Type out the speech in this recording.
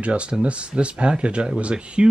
Justin, this package, it was a huge.